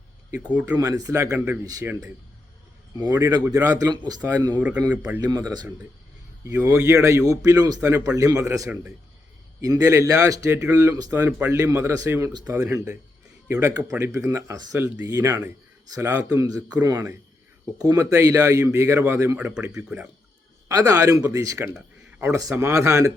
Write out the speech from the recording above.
ഈ കൂട്ടർ മനസ്സിലാക്കേണ്ട ഒരു വിഷയമുണ്ട്. മോഡിയുടെ ഗുജറാത്തിലും ഉസ്താദിന് നൂറുകണക്കിന് പള്ളി മദ്രസ ഉണ്ട്. യോഗിയുടെ UP-യിലും ഉസ്താദിന് പള്ളി മദ്രസ ഉണ്ട്. ഇന്ത്യയിലെ എല്ലാ സ്റ്റേറ്റുകളിലും ഉസ്താദിന് പള്ളി മദ്രസയും ഉസ്താദിനുണ്ട്. ഇവിടെയൊക്കെ പഠിപ്പിക്കുന്ന അസൽ ദീനാണ്, സ്വലാത്തും സിക്റുമാണ്. ഹുക്കൂമത്തെ ഇലാഹിയും ഭീകരവാദവും അവിടെ പഠിപ്പിക്കില്ല. അതാരും പ്രതീക്ഷിക്കണ്ട. അവിടെ സമാധാന.